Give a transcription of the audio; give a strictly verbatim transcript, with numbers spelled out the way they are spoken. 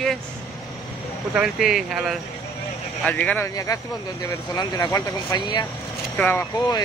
Justamente al, al llegar a la avenida Castro, donde personal de la cuarta compañía trabajó.